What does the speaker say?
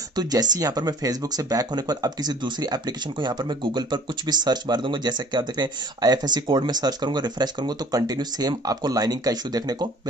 तो जैसे यहाँ पर मैं फेसबुक से बैक होने के बाद अब किसी दूसरी एप्लीकेशन को यहाँ पर मैं गूगल पर कुछ भी सर्च मार दूंगा, जैसे कि आप देख रहे हैं IFSC code में सर्च करूंगा, रिफ्रेश करूंगा तो कंटिन्यू सेम आपको लाइनिंग का इशू देखने को।